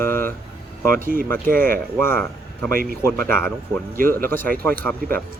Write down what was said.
ตอนที่มาแก้ว่าทำไมมีคนมาด่าน้องฝนเยอะแล้วก็ใช้ถ้อยคำที่แบบ